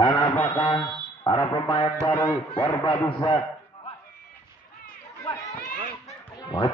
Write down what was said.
Dan apakah para pemain dari Porba bisa?